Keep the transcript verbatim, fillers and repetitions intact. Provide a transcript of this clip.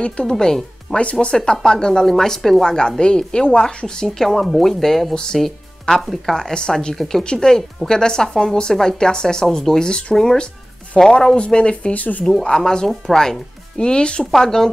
Tudo bem. Mas se você está pagando ali mais pelo H D, eu acho sim que é uma boa ideia você aplicar essa dica que eu te dei, porque dessa forma você vai ter acesso aos dois streamers, fora os benefícios do Amazon Prime. E isso pagando.